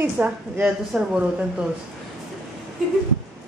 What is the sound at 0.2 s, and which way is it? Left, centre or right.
Speech, centre.